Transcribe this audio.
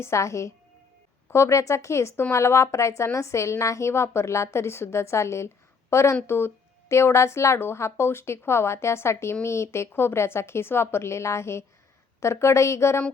आहे. खोबऱ्याचा खीस तुम्हाला वापरायचा नसेल, नाही वापरला तरीसुद्धा चालेल, परंतु तेवढाच लाडू हा पौष्टिक व्हावा त्यासाठी मी इथे खोबऱ्याचा खीस वापरलेला आहे. तर कढई गरम.